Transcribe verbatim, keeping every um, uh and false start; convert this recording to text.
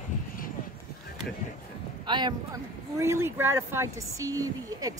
I am I'm really gratified to see the